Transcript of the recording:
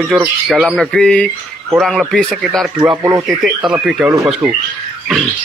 Luncur dalam negeri kurang lebih sekitar 20 titik terlebih dahulu bosku.